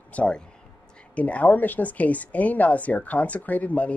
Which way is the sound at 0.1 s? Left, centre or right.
Left.